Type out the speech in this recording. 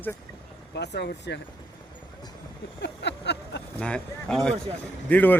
5-6 वर्ष आहे. नाही, 1.5 वर्ष.